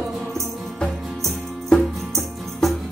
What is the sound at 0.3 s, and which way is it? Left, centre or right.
Music, centre.